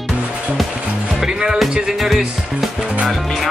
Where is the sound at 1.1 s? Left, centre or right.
Centre.